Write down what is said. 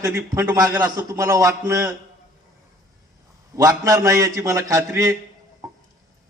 कधी फंड मागेल असं तुम्हाला वाटणार नाही याची मला खात्री आहे.